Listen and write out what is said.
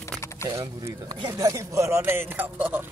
Kayak nang mburi itu. Ngendangi bolone nyapa.